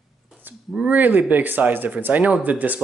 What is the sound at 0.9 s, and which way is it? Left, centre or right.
Speech, right.